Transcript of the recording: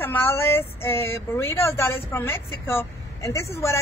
Tamales burritos that is from Mexico, and this is what I